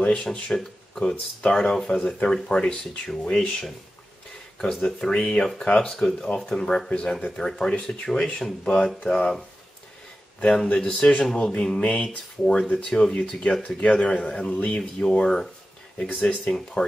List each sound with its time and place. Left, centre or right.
0.0 s speech: left
0.5 s speech: centre
4.6 s speech: centre
10.4 s speech: centre
10.9 s speech: left
14.5 s a sound: left
14.8 s speech: centre
16.0 s speech: left